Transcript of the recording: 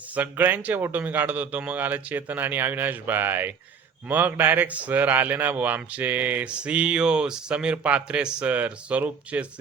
सगळ्यांचे फोटो मी काढत होतो. मग आले चेतन आणि अविनाश बाय. मग डायरेक्ट सर आले ना भाऊ, आमचे CEO Sameer Patre sir, स्वरूपचे.